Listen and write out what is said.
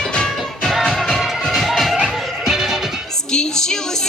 Скінчилося.